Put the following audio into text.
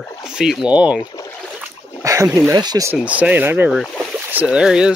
Feet long. I mean, that's just insane. I've never, so there he is.